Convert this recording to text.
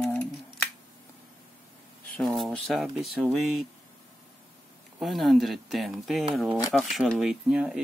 So, sabi sa weight 110, pero actual weight niya.